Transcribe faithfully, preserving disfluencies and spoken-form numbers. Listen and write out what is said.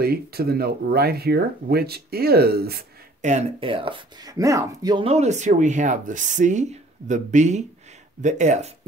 To the note right here, which is an F. Now, you'll notice here we have the C, the B, the F.